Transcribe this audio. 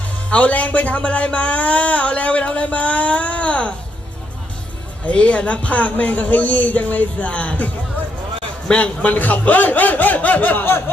เอาแรงไปทำอะไรมา เอาแรงไปทำอะไรมา ไอ้เหี้ยนักพากย์แม่งก็ขยี้จังเลยสัส แม่งมันขับ เฮ้ยเฮ้ยเฮ้ยเฮ้ยเฮ้ย